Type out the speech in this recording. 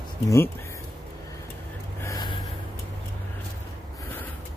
Neat.